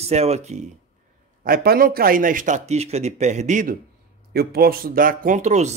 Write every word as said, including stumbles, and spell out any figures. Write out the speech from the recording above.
Aqui. Aí, para não cair na estatística de perdido, eu posso dar control Z.